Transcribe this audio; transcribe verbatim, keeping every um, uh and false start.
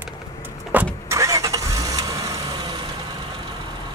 (no speech)